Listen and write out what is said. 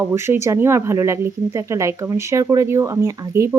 অবশ্যই জানিও, আর ভালো লাগলে কিন্তু একটা like comment share করে দিও। আমি আগেই।